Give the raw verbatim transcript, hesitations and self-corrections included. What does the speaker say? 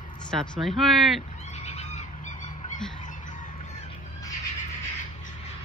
Stops my heart.